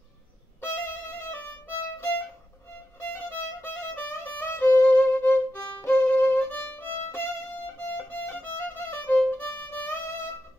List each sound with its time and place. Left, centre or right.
0.6 s violin: left
3.3 s music: left